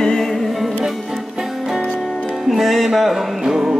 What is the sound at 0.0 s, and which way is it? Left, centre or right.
Music, centre.